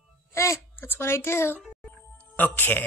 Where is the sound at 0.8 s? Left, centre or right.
Left.